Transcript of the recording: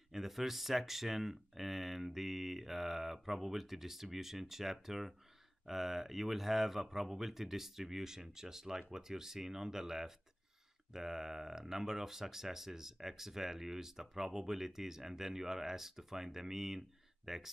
In the first section in the probability distribution chapter, you will have a probability distribution just like what you're seeing on the left, the number of successes, X values, the probabilities, and then you are asked to find the mean, the